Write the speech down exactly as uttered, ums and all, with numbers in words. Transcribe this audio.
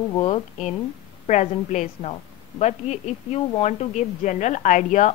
Work in present place now. But you, if you want to give general idea.